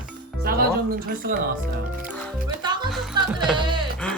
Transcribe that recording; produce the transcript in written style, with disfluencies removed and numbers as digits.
싸가지 없는 철수가 나왔어요. 왜 따가졌다 그래?